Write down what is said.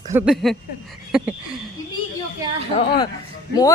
કર દે. હા.